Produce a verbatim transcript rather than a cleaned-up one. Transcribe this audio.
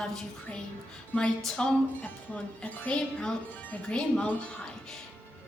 Ukraine, my tomb upon a grey, brown, a grey mound high.